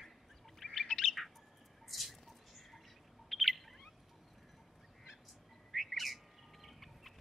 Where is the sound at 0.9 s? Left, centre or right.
Centre.